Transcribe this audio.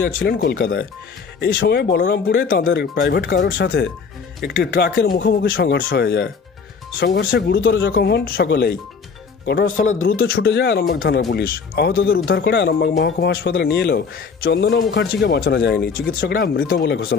যাচ্ছিলেন কলকাতায়। এই সময় বলরামপুরে তাঁদের প্রাইভেট কারের সাথে একটি ট্রাকের মুখোমুখি সংঘর্ষ হয়ে যায়। সংঘর্ষে গুরুতর জখম হন সকলেই। ঘটনাস্থলে দ্রুত ছুটে যায় আরামবাগ থানার পুলিশ। আহতদের উদ্ধার করে আরামবাগ মহকুমা হাসপাতালে নিয়ে এলেও চন্দনা মুখার্জিকে বাঁচানো যায়নি। চিকিৎসকরা মৃত বলে ঘোষণা।